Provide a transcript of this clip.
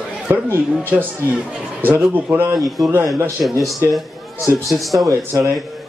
První účastí za dobu konání turnaje v našem městě se představuje celek.